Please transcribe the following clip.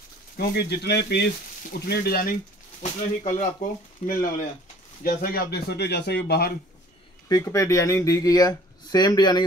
क्योंकि जितने पीस उतनी डिजाइनिंग उतने ही कलर आपको मिलने वाले हैं। जैसा कि आप देख सकते हो, जैसे कि बाहर पिक पे डिजाइनिंग दी गई है, सेम डिजाइनिंग।